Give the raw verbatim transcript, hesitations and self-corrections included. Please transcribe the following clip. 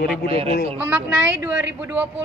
dua ribu dua puluh. Memaknai dua ribu dua puluh.